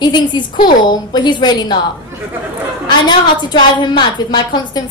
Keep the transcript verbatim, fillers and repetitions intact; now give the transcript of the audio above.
He thinks he's cool, but he's really not. I know how to drive him mad with my constant.